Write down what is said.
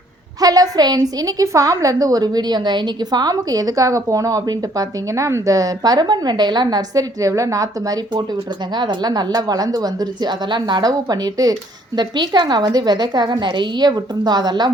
Hello friends, இன்றைக்கி ஃபார்ம்லேருந்து ஒரு வீடியோங்க. இன்றைக்கி ஃபார்முக்கு எதுக்காக போனோம் அப்படின்ட்டு பார்த்தீங்கன்னா, இந்த பருமன் வெண்டையெல்லாம் நர்சரி ட்ரேவில் நாற்று மாதிரி போட்டு விட்டுருந்தேங்க. அதெல்லாம் நல்லா வளர்ந்து வந்துருச்சு. அதெல்லாம் நடவு பண்ணிவிட்டு இந்த பீக்காங்காய் வந்து விதைக்காக நிறைய விட்டுருந்தோம். அதெல்லாம்.